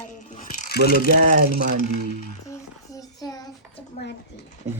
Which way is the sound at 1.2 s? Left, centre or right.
Right.